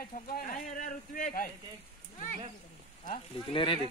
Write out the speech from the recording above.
Declare है।